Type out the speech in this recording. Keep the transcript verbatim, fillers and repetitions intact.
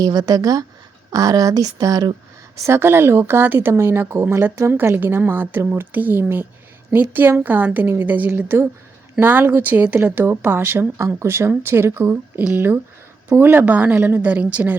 దేవతగా ఆరాధిస్తారు. సకల లోకాతీతమైన కోమలత్వం కలిగిన మాతృమూర్తి ఈమె. నిత్యం కాంతిని విదజిల్లుతూ నాలుగు చేతులతో పాశం, అంకుశం, చెరుకు ఇల్లు, పూల బాణలను ధరించిన.